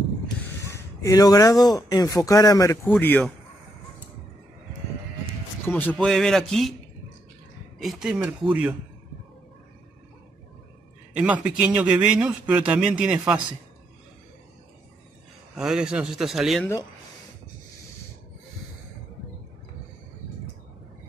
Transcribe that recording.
He logrado enfocar a Mercurio. Como se puede ver aquí, este es Mercurio. Es más pequeño que Venus, pero también tiene fase. A ver qué se nos está saliendo.